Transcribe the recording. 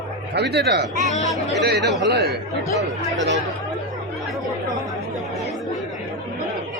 খাবি তো এটা? এটা এটা ভালো হবে, এটা দাও তো।